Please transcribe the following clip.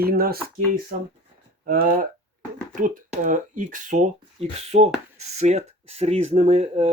З кейсом. Тут XO сет з різними.